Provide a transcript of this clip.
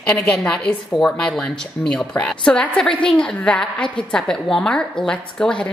And again, that is for my lunch meal prep. So that's everything that I picked up at Walmart. Let's go ahead